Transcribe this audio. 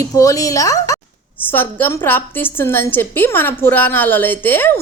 ఈ పోలీల స్వర్గం ప్రాప్తిస్తుందని చెప్పి మన పురాణాలలో అయితే.